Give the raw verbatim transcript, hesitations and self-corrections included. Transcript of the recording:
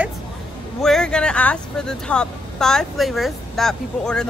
We're gonna ask for the top five flavors that people order the